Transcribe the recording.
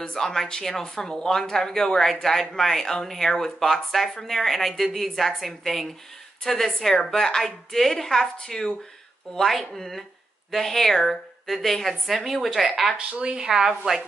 On my channel from a long time ago where I dyed my own hair with box dye from there, and I did the exact same thing to this hair, but I did have to lighten the hair that they had sent me, which I actually have like